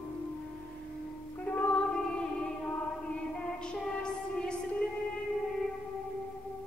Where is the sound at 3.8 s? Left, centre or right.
Centre.